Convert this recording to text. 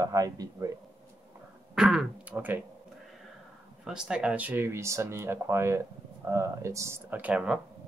High bit rate. Okay. First tech I actually recently acquired, it's a camera.